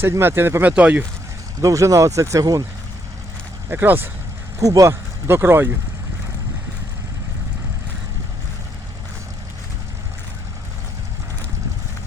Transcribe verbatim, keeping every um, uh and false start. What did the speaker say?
Метрів, не пам'ятаю, довжина оце цигун. Якраз куба до краю.